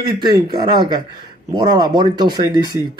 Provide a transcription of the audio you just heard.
Ele tem, caraca. Bora lá, bora então sair desse.